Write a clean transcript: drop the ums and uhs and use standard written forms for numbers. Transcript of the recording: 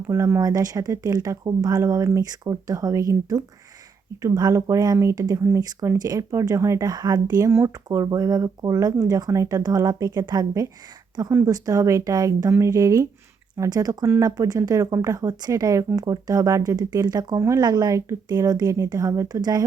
ময়দার সাথে তেলটা খুব ভালোভাবে মিক্স করতে হবে, কিন্তু একটু ভালো করে আমি এটা দেখুন মিক্স করে নিচ্ছি। এরপর যখন এটা হাত দিয়ে মুট করব, এভাবে করলে যখন একটা ধলা পেকে থাকবে তখন বুঝতে হবে এটা একদমই রেডি। আর যতক্ষণ না পর্যন্ত এরকমটা হচ্ছে এটা এরকম করতে হবে। আর যদি তেলটা কম হয় লাগলে আর একটু তেলও দিয়ে নিতে হবে। তো যাই হোক।